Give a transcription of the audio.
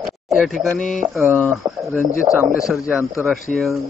या ठिकाणी रणजित चांबले सर जे आंतरराष्ट्रीय.